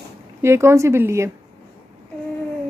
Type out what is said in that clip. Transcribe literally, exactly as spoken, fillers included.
ये कौन सी बिल्ली है?